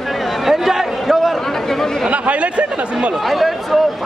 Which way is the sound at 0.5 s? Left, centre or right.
Centre.